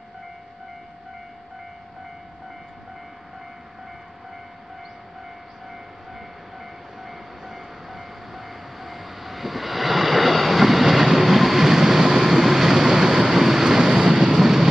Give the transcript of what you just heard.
(no speech)